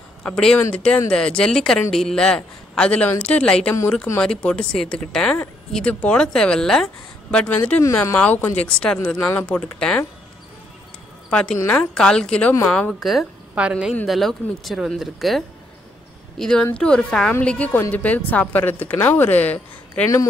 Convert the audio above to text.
அப்படியே வந்துட்டு அந்த ஜல்லி கரண்டி இல்லை, அதில் வந்துட்டு லைட்டாக முறுக்கு மாதிரி போட்டு சேர்த்துக்கிட்டேன். இது போட தேவையில்ல, பட் வந்துட்டு மாவு கொஞ்சம் எக்ஸ்ட்ரா இருந்ததுனால நான் போட்டுக்கிட்டேன். பார்த்திங்கன்னா 1/4 கிலோ மாவுக்கு பாருங்கள் இந்த அளவுக்கு மிக்சர் வந்திருக்கு. இது வந்துட்டு ஒரு ஃபேமிலிக்கு கொஞ்சம் பேருக்கு சாப்பிட்றதுக்குன்னா ஒரு 2-3.